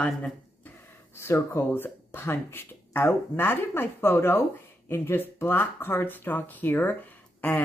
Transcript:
Circles punched out. Matted my photo in just black cardstock here.